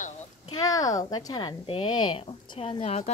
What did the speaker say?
Cow가 잘 안 돼. 쟤는 아가.